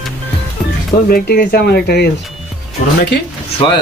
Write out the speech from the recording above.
তোর ব্রেকটি গেছে, আমার একটা গেছে। ঘটনা কি?